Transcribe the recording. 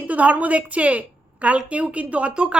কিন্তু ধর্ম দেখছে, কালকেও কিন্তু অত।